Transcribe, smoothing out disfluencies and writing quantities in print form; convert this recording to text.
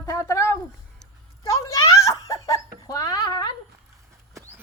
แถวตรง จงยาว ขวาหัน